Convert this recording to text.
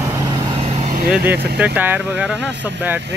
ये देख सकते हैं टायर वगैरह ना सब बैठ रहे।